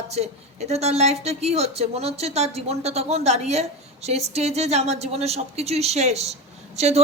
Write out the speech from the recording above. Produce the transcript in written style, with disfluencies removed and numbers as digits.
এতে তার লাইফটা কি হচ্ছে, মনে হচ্ছে তার জীবনটা তখন দাঁড়িয়ে সেই স্টেজে যে আমার জীবনে সব কিছুই শেষ। সে।